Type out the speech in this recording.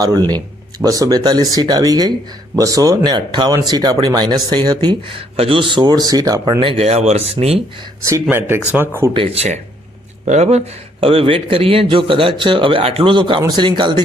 પારુલની 242 seat આવી ગઈ. 258 seat આપણી માઇનસ થઈ હતી. હજુ 16 સીટ આપણને ગયા વર્ષની સીટ મેટ્રિક્સમાં ખૂટે છે, બરાબર? હવે વેટ કરીએ. જો કદાચ હવે આટલું તો કાઉન્સેલિંગ કાલથી.